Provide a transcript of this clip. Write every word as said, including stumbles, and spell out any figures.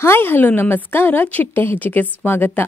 Hi hello ನಮಸ್ಕಾರ, ಚಿಟ್ಟೆ ಹೆಜ್ಜೆಗೆ ಸ್ವಾಗತ.